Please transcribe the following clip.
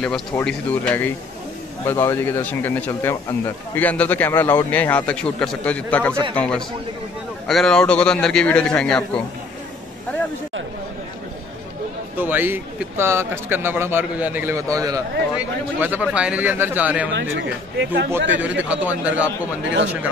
बस थोड़ी सी दूर रह गई, बस बाबा जी के दर्शन करने चलते हैं अंदर, क्योंकि अंदर तो कैमरा अलाउड नहीं है, यहाँ तक शूट कर सकता हूँ जितना कर सकता हूँ बस। अगर अलाउड होगा तो अंदर की वीडियो दिखाएंगे आपको। तो भाई कितना कष्ट करना पड़ा हमारे को जाने के लिए, बताओ जरा। वैसे पर फाइनली अंदर जा रहे हैं मंदिर के। धूप बहुत तेज हो रही, दिखाता हूँ अंदर का आपको, मंदिर के दर्शन।